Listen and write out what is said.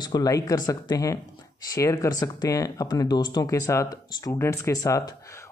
इसको लाइक कर सकते हैं, शेयर कर सकते हैं अपने दोस्तों के साथ, स्टूडेंट्स के साथ।